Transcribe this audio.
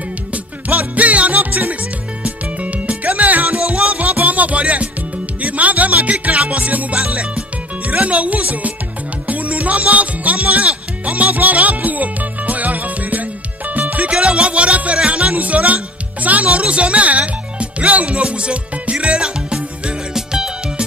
But be an optimist. Keme eha nọ ohwo ọvo obọ ọmobọ riẹ, ima vẹ ma ki kra abọ si emu ba lẹ. Ire nọ ohwo uzo, unu nọ ọmọ vrọ rọ bu o, ọye ọ rọ fẹrẹ. Fikere wọ vwọ rẹ fẹrẹ eha na nọ uzo ra, sa nọ ọrọ uzo mẹ, re unu ohwo uzo, ire ra, ivẹ ra.